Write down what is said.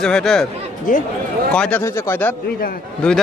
ভাইটার? জি। কয় দাঁত হয়েছে? কয় দাঁত? দুই দাঁত। দুই দাঁত।